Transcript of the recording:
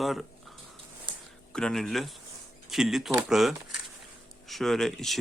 Granüllü killi toprağı şöyle.